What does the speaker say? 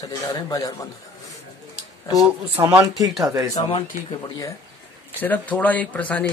चले जा रहे हैं, बाजार बंद हो जा रहा है। तो सामान ठीक ठाक है? सामान ठीक है, बढ़िया है, सिर्फ थोड़ा एक परेशानी।